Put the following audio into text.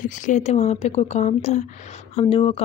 गए थे, वहाँ पे कोई काम था, हमने वो।